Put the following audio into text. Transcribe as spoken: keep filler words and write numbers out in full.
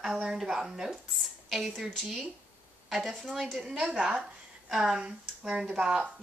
I learned about notes, A through G. I definitely didn't know that. Um, learned about